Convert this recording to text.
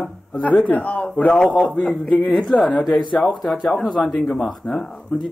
Also wirklich. Oder auch wie gegen Hitler, ne? Der hat ja auch nur sein Ding gemacht. Ne? Und die